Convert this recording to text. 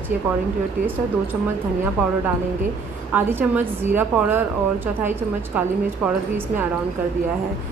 According to your test. और 2 चम्मच धनिया पाउडर डालेंगे, आधी चम्मच ज़ीरा पाउडर और चौथाई चम्मच काली मिर्च पाउडर भी इसमें ऐड ऑन कर दिया है।